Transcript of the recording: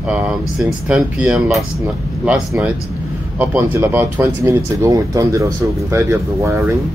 Since 10 p.m. last night up until about 20 minutes ago when we turned it off so we can tidy up the wiring.